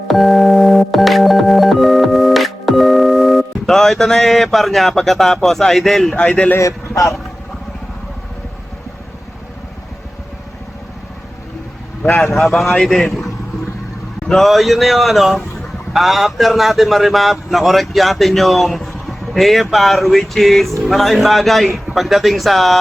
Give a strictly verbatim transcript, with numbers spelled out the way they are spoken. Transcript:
So ito na yung A F R niya pagkatapos idle, idle A F R. Yan, habang idle. So yun na yung ano, uh, after natin ma-remap, na-correct natin yung A F R, which is malaking bagay pagdating sa